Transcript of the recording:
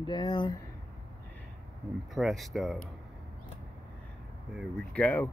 Down and presto. There we go.